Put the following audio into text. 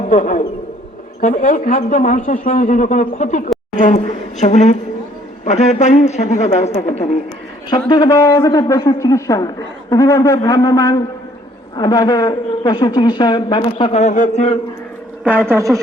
হয়, কারণ এই খাদ্য মানুষের শরীরের জন্য কোনো ক্ষতি সেগুলি পাঠাতে পারি, সেদিকে ব্যবস্থা করতে হবে। সব থেকে বড় কথা পশু চিকিৎসা। ইতিমধ্যে ভ্রাম্যমাণ আমাদের পশু চিকিৎসার ব্যবস্থা করা হয়েছে, প্রায় 400।